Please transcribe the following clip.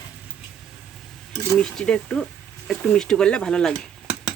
মিষ্টিটা একটু একটু মিষ্টি করলে ভালো লাগে।